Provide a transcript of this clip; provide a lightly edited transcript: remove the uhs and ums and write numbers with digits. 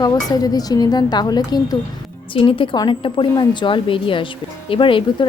অবস্থায় যদি চিনি দেন তাহলে কিন্তু চিনি থেকে অনেকটা পরিমাণ জল বেরিয়ে আসবে। এবার এর ভিতর